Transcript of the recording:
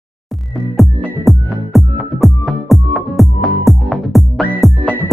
(no speech)